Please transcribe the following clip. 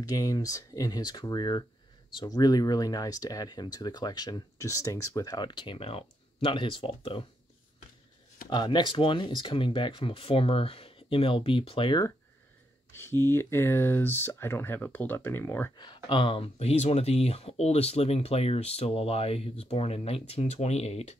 Games in his career. So really, really nice to add him to the collection. Just stinks with how it came out. Not his fault, though. Next one is coming back from a former MLB player. He is, I don't have it pulled up anymore, but he's one of the oldest living players still alive. He was born in 1928.